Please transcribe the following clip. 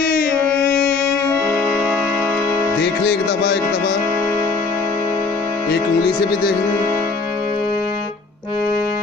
देख लें एक दफा, एक दफा एक उंगली से भी देख लें।